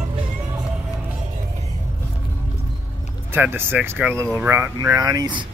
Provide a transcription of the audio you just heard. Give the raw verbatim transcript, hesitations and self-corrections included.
ten to six, got a little rotten Ronnie's.